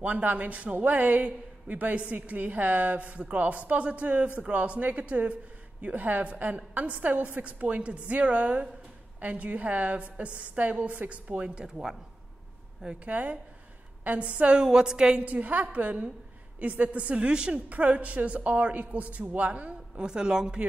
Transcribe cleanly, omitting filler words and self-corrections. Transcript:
One-dimensional way, we basically have the graphs positive, the graphs negative. You have an unstable fixed point at 0, and you have a stable fixed point at 1. Okay? And so what's going to happen is that the solution approaches r equals to 1 with a long period.